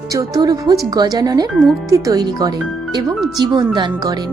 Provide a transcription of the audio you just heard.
চতুর্ভুজ গজাননের মূর্তি তৈরি করেন এবং জীবনদান করেন।